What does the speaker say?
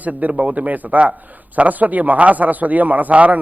சித்திர் பவதுமே சதா. சரஸ்வதியை மகா சரஸ்வதியை மனசார.